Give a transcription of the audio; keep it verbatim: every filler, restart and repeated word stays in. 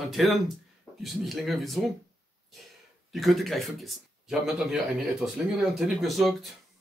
Antennen, die sind nicht länger wie so. Die könnt ihr gleich vergessen. Ich habe mir dann hier eine etwas längere Antenne besorgt.